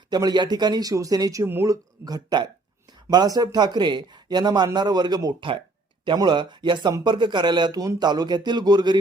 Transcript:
त्यामुळे या ठिकाणी शिवसेनेची मूळ घट्ट आहे. बाळासाहेब ठाकरे यांना मानणारा वर्ग मोठा आहे. त्यामुळं या संपर्क कार्यालयातून तालुक्यातील गोरगरीब.